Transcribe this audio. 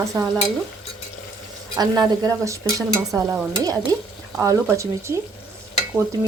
మసాలాలు అండ్ నా దగ్గర ఒక స్పెషల్ మసాలా ఉంది. అది ఆలు, పచ్చిమిర్చి, కొత్తిమీర.